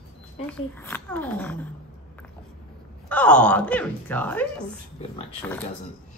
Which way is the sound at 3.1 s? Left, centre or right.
Centre.